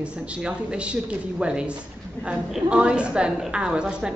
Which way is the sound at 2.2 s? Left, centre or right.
Left.